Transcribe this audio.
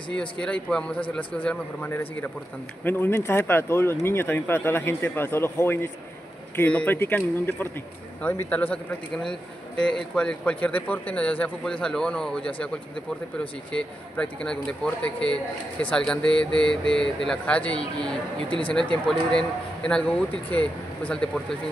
Si Dios quiera y podamos hacer las cosas de la mejor manera y seguir aportando. Bueno, un mensaje para todos los niños, también para toda la gente, para todos los jóvenes que no practican ningún deporte. No, invitarlos a que practiquen cualquier deporte, ya sea fútbol de salón o ya sea cualquier deporte, pero sí que practiquen algún deporte, que salgan de la calle y utilicen el tiempo libre en algo útil, que pues al deporte al fin.